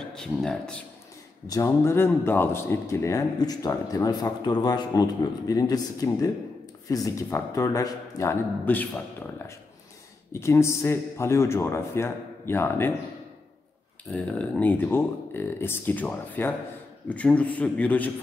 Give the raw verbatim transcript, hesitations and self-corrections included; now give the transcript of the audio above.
Kimlerdir? Canlıların dağılışını etkileyen üç tane temel faktör var. Unutmuyoruz. Birincisi kimdi? Fiziki faktörler, yani dış faktörler. İkincisi paleocoğrafya, yani e, neydi bu? E, eski coğrafya. Üçüncüsü biyolojik